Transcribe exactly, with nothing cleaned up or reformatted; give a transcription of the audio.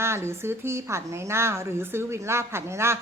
หรือซื้อที่ผ่านนายหน้า หรือซื้อวิลล่าผ่านนายหน้า